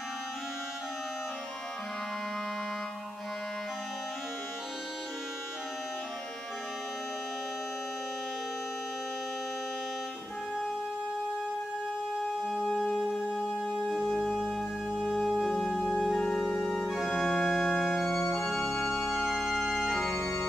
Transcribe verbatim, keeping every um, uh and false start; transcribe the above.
(no speech)